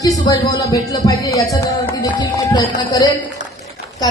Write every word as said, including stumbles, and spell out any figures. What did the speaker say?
सुभाष भाऊला भेटलं पाहिजे, याच्यासाठी देखील मी प्रयत्न करेन.